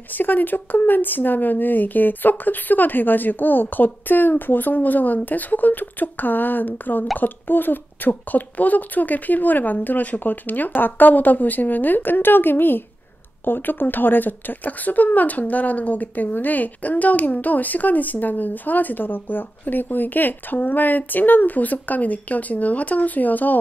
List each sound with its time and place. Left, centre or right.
0.1 s speech: left